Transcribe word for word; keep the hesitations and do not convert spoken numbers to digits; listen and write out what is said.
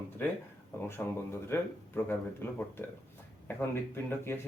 এবং সংবহনতন্ত্রের প্রকারভেদগুলো পড়তে হবে। এখন হৃৎপিণ্ড কি আছে?